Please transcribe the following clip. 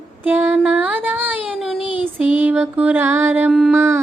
సత్యనారాయణుని సేవకురారమ్మ.